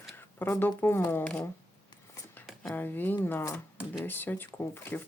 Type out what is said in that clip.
Про допомогу. Війна, 10 кубків.